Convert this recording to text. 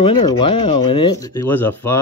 Winner, wow, and it was a